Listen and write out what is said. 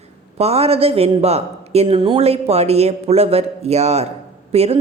பாரத வெண்பா என்னும் நூலை பாடிய புலவர் யார்?